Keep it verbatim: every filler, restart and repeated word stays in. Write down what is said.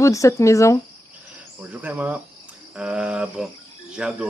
De cette maison? Bonjour Emma. Euh, bon, j'ai adoré.